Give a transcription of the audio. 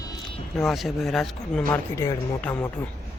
આ છે ભાઈ રાજકોટનું માર્કેટ યાર્ડ, મોટા મોટું.